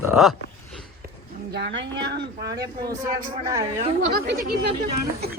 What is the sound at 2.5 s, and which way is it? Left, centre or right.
Speech, centre.